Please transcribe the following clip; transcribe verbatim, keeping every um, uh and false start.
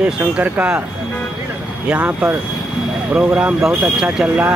शंकर का यहाँ पर प्रोग्राम बहुत अच्छा चल रहा।